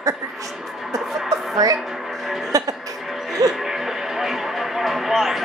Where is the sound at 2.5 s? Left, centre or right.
Right.